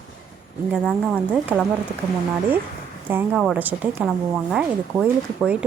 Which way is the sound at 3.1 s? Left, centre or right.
Centre.